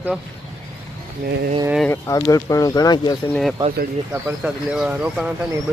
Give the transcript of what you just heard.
તો ને આગળ પણ ઘણા ગયા છે ને પાછળ જેટલા પ્રસાદ લેવા રોકાણા હતા ને એ.